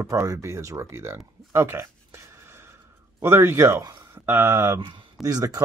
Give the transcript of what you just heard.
Would probably be his rookie then. Okay. Well, there you go. These are the